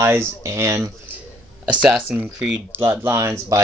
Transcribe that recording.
And Assassin's Creed Bloodlines by